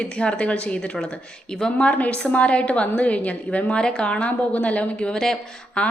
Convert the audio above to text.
വിദ്യാർത്ഥികൾ ചെയ്തിട്ടുള്ളത്. ഇവന്മാർ നഴ്സുമാരായിട്ട് വന്നു കഴിഞ്ഞാൽ ഇവന്മാരെ കാണാൻ പോകുന്ന അല്ലെങ്കിൽ ഇവരെ ആ